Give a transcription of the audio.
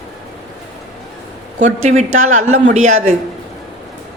கொட்டிவிட்டால் அள்ள முடியாது.